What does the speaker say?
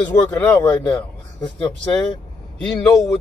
Is working out right now. You know what I'm saying? He know what.